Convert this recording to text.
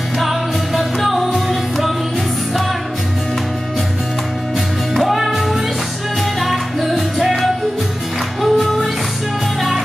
I've known it from the start. Oh, I wish that I could tell you. Oh, I wish that I.